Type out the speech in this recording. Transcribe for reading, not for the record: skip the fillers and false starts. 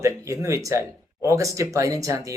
എന്ന് വെച്ചാൽ ഓഗസ്റ്റ് 15-ാം തീയതി.